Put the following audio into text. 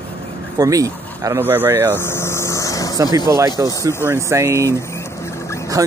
For me, I don't know about everybody else. Some people like those super insane